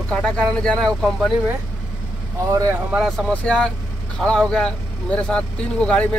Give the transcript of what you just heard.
कांटा कराने जाना है वो कंपनी में, और हमारा समस्या खड़ा हो गया। मेरे साथ 3 गो गाड़ी में।